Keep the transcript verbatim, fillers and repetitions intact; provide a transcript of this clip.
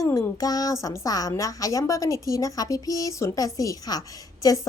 หนึ่งเก้าสามสาม นะคะ ย้ำเบอร์กันอีกทีนะคะ พี่ๆ ศูนย์แปดสี่ ค่ะ เจ็ด